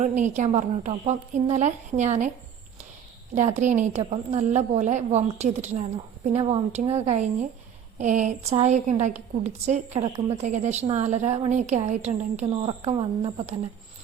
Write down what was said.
എണീക്കാൻ പറഞ്ഞു കേട്ടോ. അപ്പം ഇന്നലെ ഞാൻ രാത്രി എണീറ്റപ്പം നല്ല പോലെ വോമിറ്റ് ചെയ്തിട്ടുണ്ടായിരുന്നു. പിന്നെ വോമിറ്റിംഗ് ഒക്കെ കഴിഞ്ഞ് ചായയൊക്കെ ഉണ്ടാക്കി കുടിച്ച് കിടക്കുമ്പോഴത്തേക്ക് ഏകദേശം 4:30 മണിയൊക്കെ ആയിട്ടുണ്ട്. എനിക്കൊന്ന് ഉറക്കം വന്നപ്പോൾ തന്നെ.